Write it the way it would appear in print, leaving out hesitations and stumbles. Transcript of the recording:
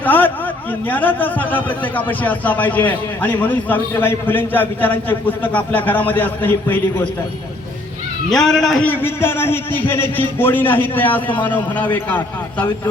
की ज्ञानाचा साठा प्रत्येकापाशी असला पाहिजे आणि म्हणून सावित्रीबाई फुलेंच्या विचारांचे पुस्तक आपल्या घरामध्ये असणं ही पहिली गोष्ट आहे. ज्ञान नाही, विद्या नाही, ती घेण्याची गोडी नाही, तयास मानव म्हणावे का? सावित्री.